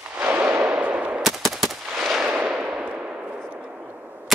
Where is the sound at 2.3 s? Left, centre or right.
Centre.